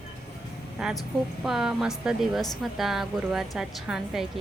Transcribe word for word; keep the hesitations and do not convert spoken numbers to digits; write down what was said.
आज खूप मस्त दिवस होता गुरुवारचा, छानपैकी.